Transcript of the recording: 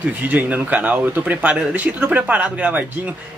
Vídeo ainda no canal. Eu tô preparando, deixei tudo preparado, gravadinho.